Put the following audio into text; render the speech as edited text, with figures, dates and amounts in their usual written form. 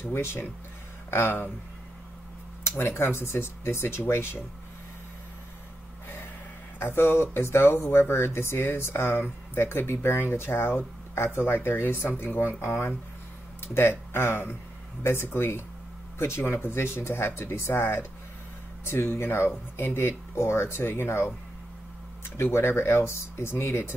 Intuition when it comes to this situation. I feel as though whoever this is that could be bearing a child, I feel like there is something going on that basically puts you in a position to have to decide to end it or to do whatever else is needed to